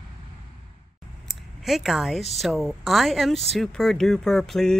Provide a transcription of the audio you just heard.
Hey guys, so I am super duper pleased.